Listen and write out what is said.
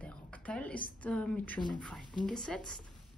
Der Rockteil ist mit schönen Falten gesetzt.